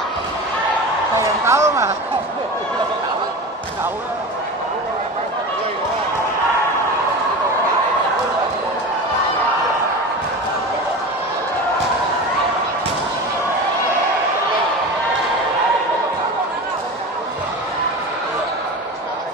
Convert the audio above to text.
Thầy táo mà.